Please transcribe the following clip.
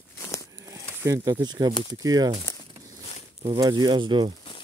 Święta tyczka Bucykija prowadzi aż do